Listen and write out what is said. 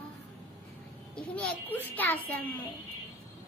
এখানে 21টা আছে আম্মু।